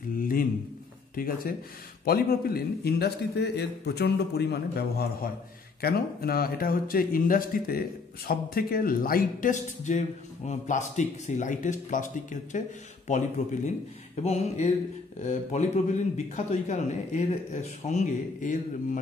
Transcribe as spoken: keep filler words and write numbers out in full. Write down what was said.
ঠিক আছে। পলিপ্রোপিলিন ইন্ডাস্ট্রিতে এর প্রচণ্ড পরিমাণে ব্যবহার হয়। কেন না এটা হচ্ছে ইন্ডাস্ট্রিতে সবথেকে লাইটেস্ট যে প্লাস্টিক, সেই লাইটেস্ট প্লাস্টিক হচ্ছে পলিপ্রোপিলিন। এবং এর পলিপ্রোপিলিন বিখ্যাত এই কারণে এর সঙ্গে এর।